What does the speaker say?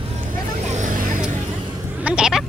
Bánh kẹp á.